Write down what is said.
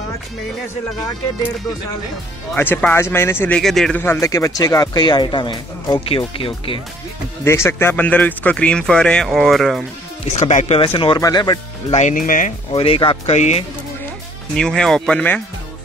5 महीने से लगा के 1.5-2 साल तक। अच्छा, 5 महीने से लेके 1.5-2 साल तक के बच्चे का आपका ये आइटम है। Okay okay okay, देख सकते हैं आप अंदर इसका क्रीम फर है और इसका बैक पे वैसे नॉर्मल है बट लाइनिंग में है। और एक आपका ये न्यू है ओपन में।